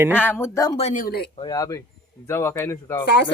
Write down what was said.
हा, मुद्दाम बनवले. होय आबे, जावा काय नसतं.